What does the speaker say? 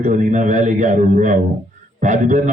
வந்தீங்கன்னா வேலைக்கு 60 ரூபா ஆகும். பாதி பேர்.